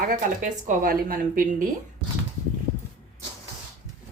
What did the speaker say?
బాగా కలిపేసుకోవాలి మనం పిండి.